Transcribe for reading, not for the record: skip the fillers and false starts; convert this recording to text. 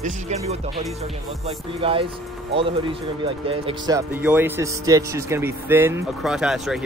This is gonna be what the hoodies are gonna look like for you guys. All the hoodies are gonna be like this, except the Yoasis stitch is gonna be thin across chest right here.